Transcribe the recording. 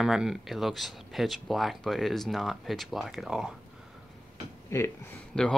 It looks pitch black, but it is not pitch black at all. The